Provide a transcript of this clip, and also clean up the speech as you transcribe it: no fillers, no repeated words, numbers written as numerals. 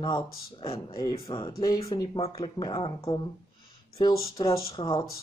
Had en even het leven niet makkelijk meer aankon. Veel stress gehad.